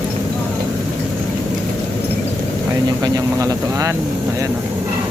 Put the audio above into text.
Ayan yung kanyang mga latuan. Ayan oh.